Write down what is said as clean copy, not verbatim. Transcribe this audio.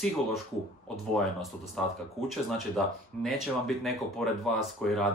Psihološku odvojenost od ostatka kuće, znači da neće vam biti neko pored vas koji radi.